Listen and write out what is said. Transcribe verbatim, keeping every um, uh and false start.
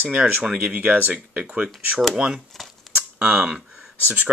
There, I just wanted to give you guys a, a quick short one. Um, subscribe.